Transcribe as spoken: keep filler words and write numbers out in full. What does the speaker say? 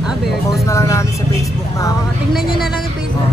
Ah, bear Post na lang namin sa Facebook namin. Oo, tingnan nyo na lang yung Facebook.